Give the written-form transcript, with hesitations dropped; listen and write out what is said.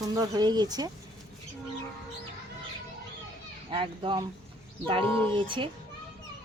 সুন্দর হয়ে গেছে, একদম দাঁড়িয়ে গেছে।